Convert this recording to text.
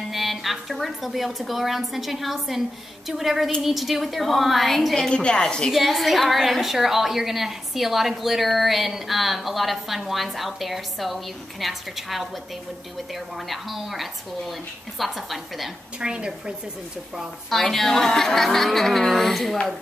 And then afterwards, they'll be able to go around Sunshine House and do whatever they need to do with their wand. Making magic. Yes, they are. And I'm sure you're going to see a lot of glitter and a lot of fun wands out there. So you can ask your child what they would do with their wand at home or at school, and it's lots of fun for them. Turning their princess into frogs. I know. Into a